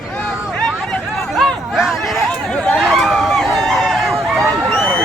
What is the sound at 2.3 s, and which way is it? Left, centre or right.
Chatter, centre.